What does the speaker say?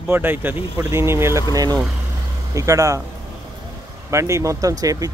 Board అవుతుంది. ఇప్పుడు దీన్ని వీళ్ళకు నేను ఇక్కడ బండి మొత్తం చేపి.